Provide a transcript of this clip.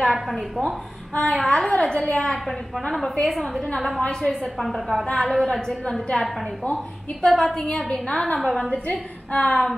Add பண்ணியிருக்கோம். Aloe vera gel ஏன் add பண்ணியிருக்கோம்னா, நம்ம ஃபேஸை வந்துட்டு நல்லா மாய்ஸ்சரைசர் பண்ணுறதுக்காக தான் aloe vera gel வந்துட்டு ஆட் பண்ணியிருக்கோம். இப்போ பார்த்தீங்க அப்படின்னா நம்ம வந்துட்டு